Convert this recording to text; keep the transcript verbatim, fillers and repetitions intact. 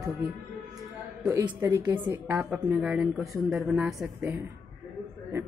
होगी। तो इस तरीके से आप अपने गार्डन को सुंदर बना सकते हैं।